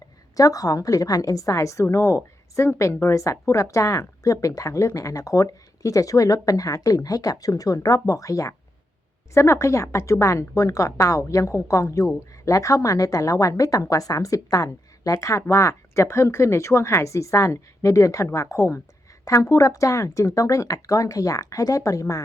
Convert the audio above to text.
เจ้าของผลิตภัณฑ์เอนไซม์ซูโนซึ่งเป็นบริษัทผู้รับจ้างเพื่อเป็นทางเลือกในอนาคต ที่จะช่วยลดปัญหากลิ่นให้กับชุมชนรอบบ่อขยะ สำหรับขยะปัจจุบันบนเกาะเต่ายังคงกองอยู่ และเข้ามาในแต่ละวันไม่ต่ำกว่า 30 ตัน และคาดว่าจะเพิ่มขึ้นในช่วง high season ในเดือนธันวาคม ทางผู้รับจ้างจึงต้องเร่งอัดก้อนขยะให้ได้ปริมาณ